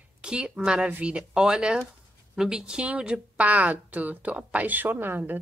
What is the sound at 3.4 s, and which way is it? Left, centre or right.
Speech, right.